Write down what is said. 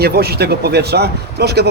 Nie wozić tego powietrza, troszkę.